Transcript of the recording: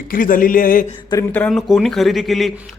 विक्री झालेली आहे. तर मित्रांनो, कोणी खरेदी केली?